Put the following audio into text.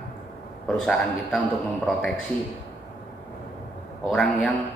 Perusahaan kita untuk memproteksi orang yang